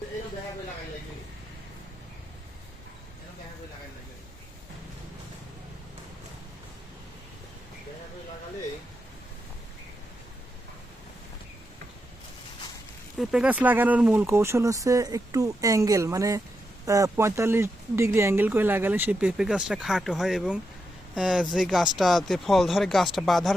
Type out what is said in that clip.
পেঁপে গাছ লাগানোর মূল কৌশল হচ্ছে একটু অ্যাঙ্গেল, মানে 45 ডিগ্রি অ্যাঙ্গেল করে লাগালে সেই পেঁপে গাছটা খাটো হয় এবং যে গাছটাতে ফল ধরে গাছটা বাঁধার।